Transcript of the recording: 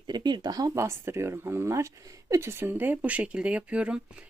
Bir daha bastırıyorum hanımlar. Ütüsünü de bu şekilde yapıyorum.